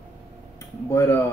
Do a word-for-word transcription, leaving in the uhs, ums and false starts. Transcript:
But uh.